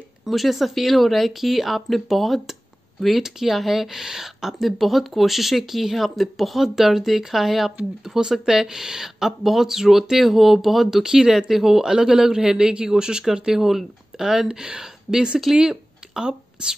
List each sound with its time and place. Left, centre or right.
0.2 s speech: centre
3.2 s speech: centre
4.6 s speech: centre
8.2 s speech: centre
10.9 s a man's voice: centre
15.5 s a sound: right